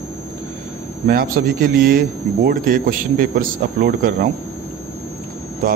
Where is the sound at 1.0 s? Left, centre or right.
Right.